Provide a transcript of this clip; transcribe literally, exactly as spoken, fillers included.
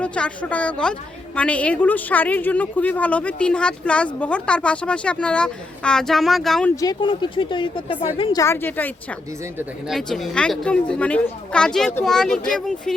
চারশো টাকা গজ। মানে এগুলো শাড়ির জন্য খুবই ভালো হবে, তিন হাত প্লাস বহর। তার পাশাপাশি আপনারা আহ, জামা, গাউন যে কোনো কিছুই তৈরি করতে পারবেন, যার যেটা ইচ্ছা। ডিজাইনটা দেখেন, এই যে, একদম ইউনিক একটা ডিজাইন। একদম মানে কাজের কোয়ালিটি এবং।